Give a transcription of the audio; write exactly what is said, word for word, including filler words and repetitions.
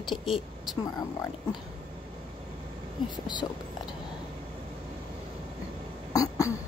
To eat tomorrow morning. I feel so bad.